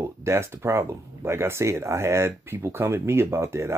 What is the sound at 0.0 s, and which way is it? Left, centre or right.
Speech, right.